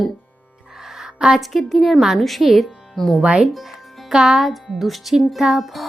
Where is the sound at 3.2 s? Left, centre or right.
Right.